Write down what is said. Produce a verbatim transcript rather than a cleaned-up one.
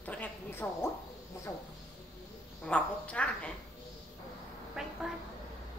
Toen heb ik niet gehoord. Wat moet ik zeggen? Bye bye.